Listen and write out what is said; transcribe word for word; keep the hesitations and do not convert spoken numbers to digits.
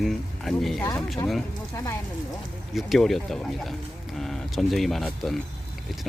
안니 외삼촌은 육 개월이었다고 합니다. 아, 전쟁이 많았던 베트남.